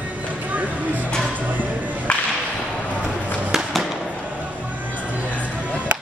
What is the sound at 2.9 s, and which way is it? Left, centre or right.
Chop, left.